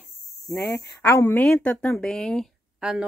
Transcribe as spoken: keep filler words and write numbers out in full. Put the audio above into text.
né? Aumenta também a